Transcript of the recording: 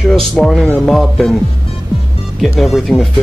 Just lining them up and getting everything to fit.